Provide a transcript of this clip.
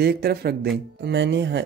एक तरफ रख दें। तो मैंने यहाँ